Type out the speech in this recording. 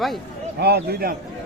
ভাই? হ্যাঁ, দুই দাঁত।